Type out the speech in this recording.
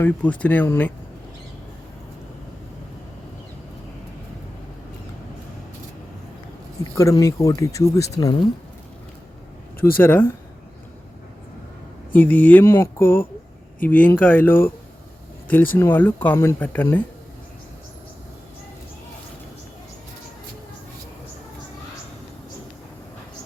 అవి పూస్తూనే ఉన్నాయి. ఇక్కడ మీకు ఒకటి చూపిస్తున్నాను, చూసారా? ఇది ఏం మొక్కో, ఇవి ఏం కాయలో తెలిసిన వాళ్ళు కామెంట్ పెట్టండి.